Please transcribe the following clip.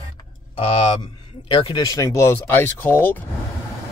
Air conditioning blows ice cold.